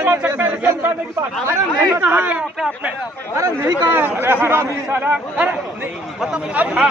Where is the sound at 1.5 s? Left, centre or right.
Right.